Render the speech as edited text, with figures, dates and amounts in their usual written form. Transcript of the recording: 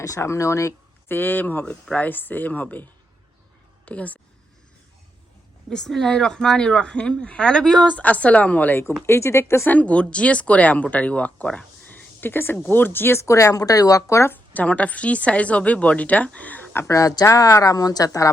সামনে অনেক সেম হবে, প্রাইস সেম হবে, ঠিক আছে। বিসমিল্লাহির রহমানির রহিম। হ্যালো ভিউয়ার্স, আসসালামু আলাইকুম। এই যে দেখতেছেন গর্জিয়াস করে এমব্রয়ডারি ওয়ার্ক করা, ঠিক আছে, গর্জিয়াস করে এমব্রয়ডারি ওয়ার্ক করা। জামাটা ফ্রি সাইজ হবে, বডিটা আপনারা যারা মন চায় তারা।